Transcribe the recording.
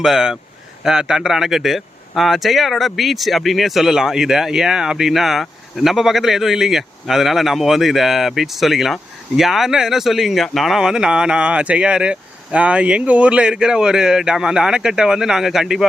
நம்ம தண்டரை அணைக்கட்டு செய்யாரோட பீச் அப்படின்னே சொல்லலாம் இதை. ஏன் அப்படின்னா நம்ம பக்கத்தில் எதுவும் இல்லைங்க, அதனால் நம்ம வந்து இதை பீச் சொல்லிக்கலாம். யாருன்னா என்ன சொல்லிங்க, நானாக வந்து நான் செய்யாறு எங்கள் ஊரில் இருக்கிற ஒரு டேம், அந்த அணைக்கட்டை வந்து நாங்கள் கண்டிப்பாக.